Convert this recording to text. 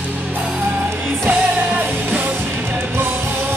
愛せないとしても。